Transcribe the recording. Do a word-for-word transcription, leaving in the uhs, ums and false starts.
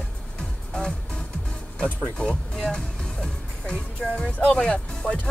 Um, That's pretty cool. Yeah, but crazy drivers. Oh my god! One time.